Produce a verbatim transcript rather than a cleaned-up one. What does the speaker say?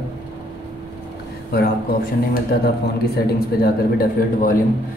और आपको ऑप्शन नहीं मिलता तो आप फ़ोन की सेटिंग्स पे जाकर भी डिफ़ॉल्ट वॉल्यूम।